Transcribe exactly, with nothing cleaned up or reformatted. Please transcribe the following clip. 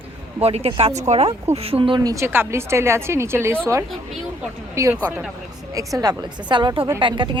বডিতে কাজ করা, খুব সুন্দর। নিচে কাবলি স্টাইলে আছে, নিচে lace work. Pure cotton. Pure cotton, X L double X L. সালোয়ারটা হবে প্যান্ট কাটিং।